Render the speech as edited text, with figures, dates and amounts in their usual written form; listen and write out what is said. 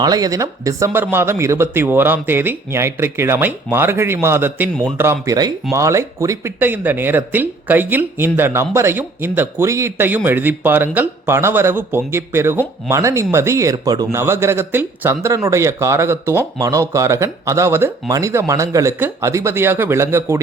நாளைய தினம் டிசம்பர் மாதம் 21ஆம் தேதி ஞாயிற்றுக்கிழமை, மார்கழி மாதத்தின் 3ஆம் பிறை மாலை குறிப்பிட்ட இந்த நேரத்தில் கையில் இந்த நம்பரையும் இந்த குறியீட்டையும் எழுதி பாருங்கள். பணவரவு பொங்கிப் பெருகும், மன நிம்மதி ஏற்படும். நவகிரகத்தில் சந்திரனுடைய காரகத்துவம் மனோகாரகன், அதாவது மனித மனங்களுக்கு அதிபதியாக விளங்கக்கூடிய.